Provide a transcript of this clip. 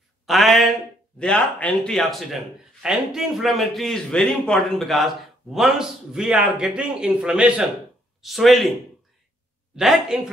And they are antioxidant. Anti-inflammatory is very important because once we are getting inflammation, swelling, that